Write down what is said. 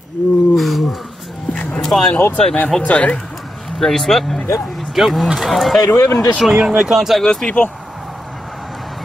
You're fine. Hold tight, man. Hold tight. Ready, Swift? Yep. Go. Hey, do we have an additional unit to make contact with those people?